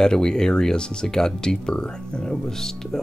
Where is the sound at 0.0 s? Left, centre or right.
Centre.